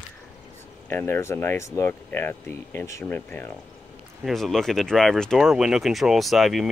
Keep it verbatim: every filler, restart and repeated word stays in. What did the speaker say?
And there's a nice look at the instrument panel. Here's a look at the driver's door, window control, side view.